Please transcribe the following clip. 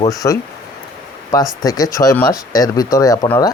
অবশ্যই 5 থেকে 6 মাস এর ভিতরে আপনারা।